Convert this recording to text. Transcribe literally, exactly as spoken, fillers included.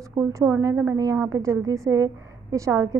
School छोड़ने, तो मैंने यहाँ पे जल्दी से ईशाल के।